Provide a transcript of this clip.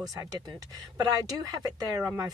I didn't, but I do have it there on my